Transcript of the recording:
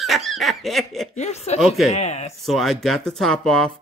You're such an ass. So I got the top off.